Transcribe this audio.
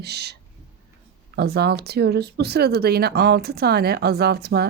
Azaltıyoruz. Bu sırada da yine 6 tane azaltma.